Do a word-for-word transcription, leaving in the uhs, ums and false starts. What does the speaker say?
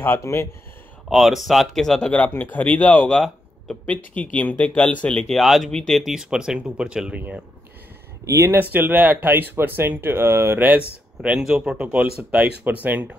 हाथ में। और साथ के साथ अगर आपने ख़रीदा होगा तो पिथ की कीमतें कल से लेके आज भी तैंतीस परसेंट ऊपर चल रही हैं। E N S चल रहा है अट्ठाईस percent, raise Renzo protocol सत्ताईस परसेंट।